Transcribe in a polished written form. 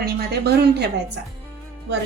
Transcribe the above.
मध्ये भरून ठेवायचा.